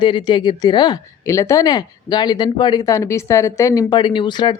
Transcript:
ರೀತಿಯಾಗಿರ್ತೀರಾ? ಇಲ್ಲ ತಾನೇ? ಗಾಳಿ ತನ್ನ ಪಾಡಿಗೆ ತಾನು ಬೀಸ್ತಾ ಇರುತ್ತೆ, ನಿಮ್ಮ ಪಾಡಿಗೆ ನೀವು ಉಸಿರಾಡ್ತಾ.